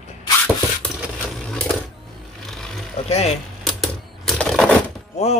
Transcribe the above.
Okay. Whoa.